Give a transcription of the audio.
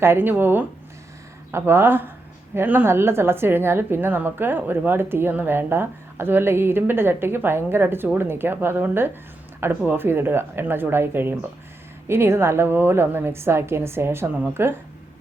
കരിഞ്ഞു പോവും. അപ്പോൾ എണ്ണ നല്ല തിളച്ച് കഴിഞ്ഞാൽ പിന്നെ നമുക്ക് ഒരുപാട് തീയൊന്നും വേണ്ട. അതുപോലെ ഈ ഇരുമ്പിന്റെ ചട്ടിക്ക് ഭയങ്കരമായിട്ട് ചൂട് നിൽക്കുക. അപ്പോൾ അതുകൊണ്ട് അടുപ്പ് ഓഫ് ചെയ്തിടുക എണ്ണ ചൂടായി കഴിയുമ്പോൾ. ഇനി ഇത് നല്ലപോലെ ഒന്ന് മിക്സാക്കിയതിന് ശേഷം നമുക്ക്